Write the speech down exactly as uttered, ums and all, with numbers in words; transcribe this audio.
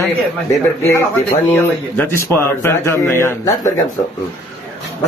Beverly, Tiffany. That is po, uh, per gram na yan. Lahat per gram to. Mm.